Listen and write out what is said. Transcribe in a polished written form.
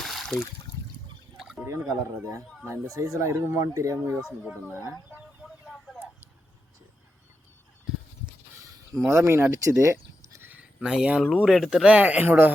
போய் சரியான கலர் அது. நான் இந்த சைஸ்லாம் இருக்குமான்னு தெரியாமல் யோசனை போட்டிருந்தேன். மொதல் மீன் அடிச்சுது. நான் என் லூர் எடுத்துட்டேன். என்னோடய.